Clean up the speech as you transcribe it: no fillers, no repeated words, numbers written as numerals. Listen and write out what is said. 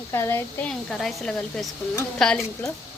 ఇంకా అదైతే ఇంకా రైస్లో కలిపేసుకుందాం తాలింపులో.